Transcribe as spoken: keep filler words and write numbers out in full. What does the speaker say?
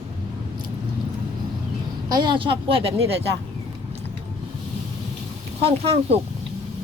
ป้ายาชอบกล้วยแบบนี้เลยจ้ะ ค่อนข้างสุก